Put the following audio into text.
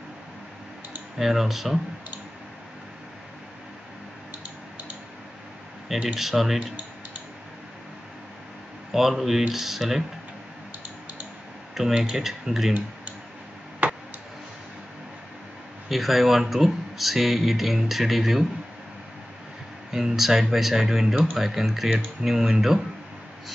Here also edit solid, all we will select to make it green. If I want to see it in 3D view in side by side window, I can create new window.